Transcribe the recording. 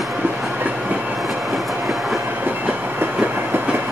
(no speech)